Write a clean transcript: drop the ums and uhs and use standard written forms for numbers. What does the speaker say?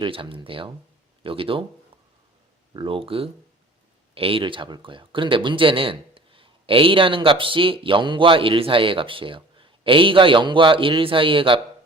를 잡는데요. 여기도 로그 a를 잡을 거예요. 그런데 문제는 a라는 값이 0과 1 사이의 값이에요. A가 0과 1 사이의 값.